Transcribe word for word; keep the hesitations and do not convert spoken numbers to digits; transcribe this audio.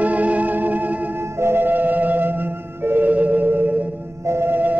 (no speech)